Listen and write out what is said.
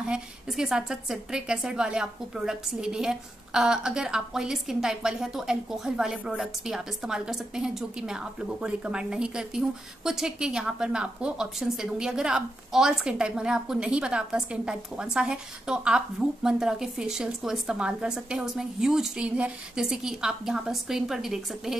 है। इसके साथ साथ सिट्रिक एसिड वाले आपको प्रोडक्ट्स लेने हैं। अगर आप oily skin type वाले हैं तो अल्कोहल वाले प्रोडक्ट्स भी आप इस्तेमाल कर सकते हैं, जो कि मैं आप लोगों को रिकमेंड नहीं करती हूँ। कुछ एक के यहाँ पर मैं आपको ऑप्शंस दे दूंगी। अगर आप all skin type माने आपको नहीं पता आपका स्किन टाइप कौन सा है, तो आप रूप मंत्रा के फेशियल्स को इस्तेमाल कर सकते हैं। उसमें ह्यूज रेंज है, जैसे कि आप यहाँ पर स्क्रीन पर भी देख सकते हैं।